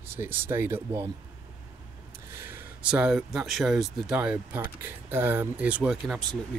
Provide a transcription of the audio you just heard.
See, it stayed at 1. So that shows the Diodepack is working absolutely